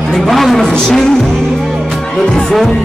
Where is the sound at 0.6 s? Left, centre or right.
Centre.